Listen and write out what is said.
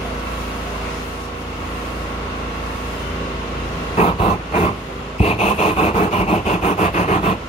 (no speech)